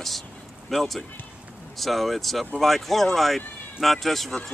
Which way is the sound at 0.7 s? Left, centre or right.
Centre.